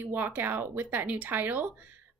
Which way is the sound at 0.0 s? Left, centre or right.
Right.